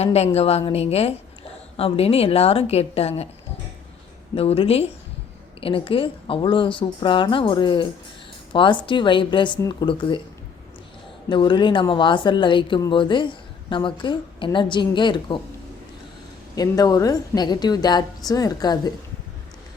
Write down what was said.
எங்கே வாங்கினீங்க அப்படின்னு எல்லாரும் கேட்டாங்க. இந்த உருளி எனக்கு அவ்வளோ சூப்பரான ஒரு பாசிட்டிவ் வைப்ரேஷன் கொடுக்குது. இந்த உருளி நம்ம வாசலில் வைக்கும்போது நமக்கு எனர்ஜிங்க இருக்கும், எந்த ஒரு நெகட்டிவ் தாட்ஸும் இருக்காது.